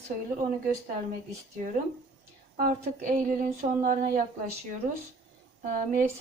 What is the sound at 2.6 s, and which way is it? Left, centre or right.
Speech, right.